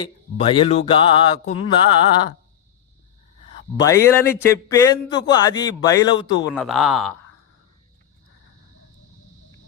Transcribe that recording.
బయలుగాకుందా? బయలని చెప్పేందుకు అది బయలవుతూ ఉన్నదా?